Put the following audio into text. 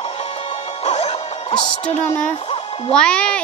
Just stood on a wire.